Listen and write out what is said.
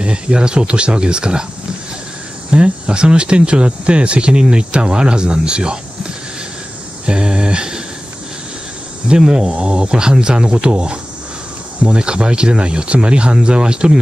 やらそうとしたわけですから。ね、浅野支店長だって責任の一端はあるはずなんですよ。でも、これ半沢のことをもうね、かばいきれないよ。つまり半沢は一人の